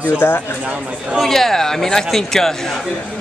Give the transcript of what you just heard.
With that? Well, yeah. I mean, I think.